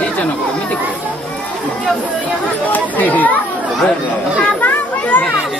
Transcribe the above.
じいちゃんのこれ見てくれ。